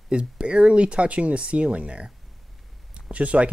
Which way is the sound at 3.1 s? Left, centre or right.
Right.